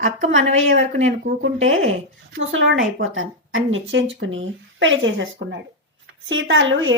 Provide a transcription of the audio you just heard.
అక్క మనవయ్యే వరకు నేను కూకుంటే ముసలోడిని అయిపోతాను అని నిశ్చయించుకుని పెళ్లి చేసేసుకున్నాడు. సీతాలు.